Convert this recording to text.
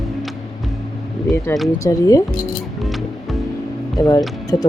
দিয়ে নাড়িয়ে চাড়িয়ে এবার থেতো।